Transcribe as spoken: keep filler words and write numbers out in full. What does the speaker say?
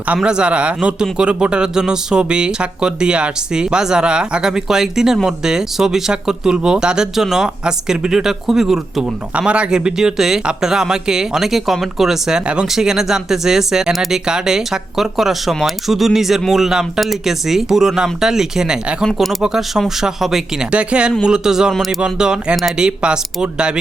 আমরা যারা নতুন করে ভোটারের জন্য ছবি স্বাক্ষর দিয়ে আসছি বা যারা আগামী কয়েকদিনের মধ্যে ছবি স্বাক্ষর তুলবো, তাদের জন্য আজকের ভিডিওটা খুবই গুরুত্বপূর্ণ। আমার আগের ভিডিওতে আপনারা আমাকে অনেকে কমেন্ট করেছেন এবং সেখানে জানতে চেয়েছেন এনআইডি কার্ডে স্বাক্ষর করার সময় শুধু নিজের মূল নামটা লিখেছি, পুরো নামটা লিখে নাই, এখন কোনো প্রকার সমস্যা হবে কিনা। দেখেন, মূলত জন্ম নিবন্ধন, NID, passport, driving.